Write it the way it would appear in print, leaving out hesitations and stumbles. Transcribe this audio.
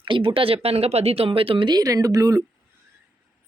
ఈ బుట్ట చెప్పానుగా 1099, రెండు బ్లూలు.